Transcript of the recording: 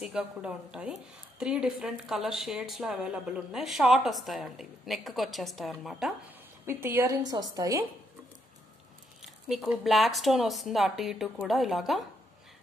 కూడా ఉంటాయి. 3 different colour షేడ్స్లో available ఉన్నాయి. షార్ట్ వస్తాయండి, నెక్కి వచ్చేస్తాయి అన్నమాట. With ear rings వస్తాయి. మీకు బ్లాక్ స్టోన్ వస్తుంది అటు ఇటు కూడా ఇలాగా.